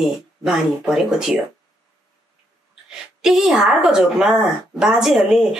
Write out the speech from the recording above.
बानी परेको थियो। त्यही हारको झोकमा बाजेहरूले।